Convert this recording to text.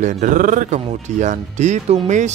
Blender, kemudian ditumis.